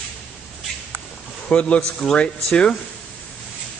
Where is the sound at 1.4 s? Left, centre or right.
Left.